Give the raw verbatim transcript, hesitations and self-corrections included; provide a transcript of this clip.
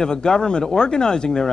Of a government organizing their